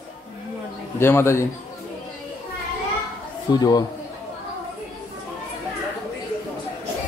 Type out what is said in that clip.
જય માતાજી. શું જોવો?